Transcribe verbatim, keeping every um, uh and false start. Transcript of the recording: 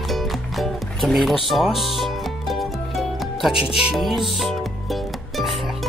Tomato sauce, touch of cheese.